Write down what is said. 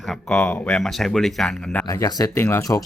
ครับก็แวะมาใช้บริการกันได้ หลังจาก setting แล้วโช้ค